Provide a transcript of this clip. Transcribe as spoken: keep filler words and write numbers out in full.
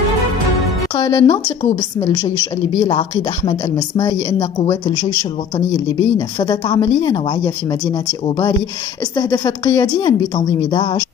قال الناطق باسم الجيش الليبي العقيد أحمد المسماري إن قوات الجيش الوطني الليبي نفذت عملية نوعية في مدينة أوباري استهدفت قياديا بتنظيم داعش.